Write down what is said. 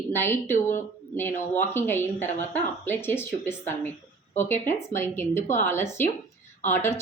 Night నేను walking అయిన తర్వాత అప్లై చేసి చూపిస్తాను మీకు. ఓకే ఫ్రెండ్స్, మరి ఇంకెందుకు ఆలస్యం, ఆర్డర్.